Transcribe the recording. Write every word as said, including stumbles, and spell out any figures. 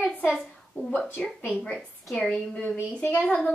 It says, what's your favorite scary movie? So you guys have the